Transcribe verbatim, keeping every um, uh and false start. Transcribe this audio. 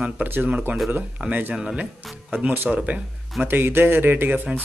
ನಾನು ಪರ್ಚೇಸ್ ಮಾಡ್ಕೊಂಡಿರೋದು ಅಮೆಜಾನ್ನಲ್ಲಿ ಹದಿಮೂರು ಸಾವಿರ ರೂಪಾಯಿ. ಮತ್ತು ಇದೇ ರೇಟಿಗೆ ಫ್ರೆಂಡ್ಸ್.